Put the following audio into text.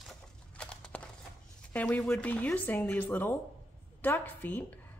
And we would be using these little duck feet.